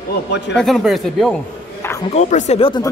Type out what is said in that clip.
Ô, pode tirar. Mas você não percebeu? Ah, como que eu vou perceber? Eu tentando